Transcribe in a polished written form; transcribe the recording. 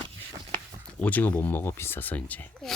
오징어 못 먹어, 비싸서 이제.